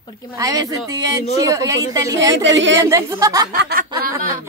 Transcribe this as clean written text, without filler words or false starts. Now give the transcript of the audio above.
Ay, me sentí bien chido, bien inteligente diciendo eso.